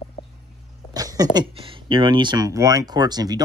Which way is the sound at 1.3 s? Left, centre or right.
Right.